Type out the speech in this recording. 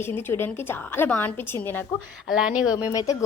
చూడడానికి చాలా బాగా అనిపించింది నాకు. అలానే మేమైతే.